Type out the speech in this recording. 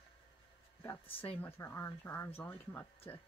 About the same with her arms. Her arms only come up to